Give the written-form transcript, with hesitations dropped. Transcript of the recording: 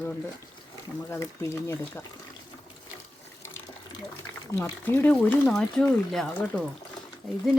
അതുകൊണ്ട് നമുക്കത് പിഴിഞ്ഞെടുക്കാം. മത്തിയുടെ ഒരു നാറ്റവും ഇല്ല കേട്ടോ. ഇതിന്.